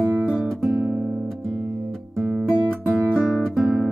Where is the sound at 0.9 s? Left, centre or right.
Right.